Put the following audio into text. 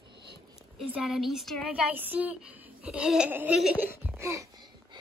Is that an Easter egg I see?